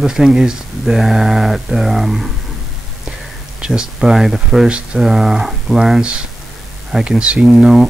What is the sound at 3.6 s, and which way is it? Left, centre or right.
Speech, centre.